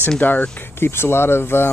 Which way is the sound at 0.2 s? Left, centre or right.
Left.